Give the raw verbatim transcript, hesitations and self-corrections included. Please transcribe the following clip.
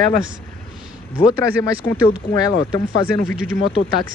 Elas. Vou trazer mais conteúdo com ela, ó. Estamos fazendo um vídeo de mototáxi.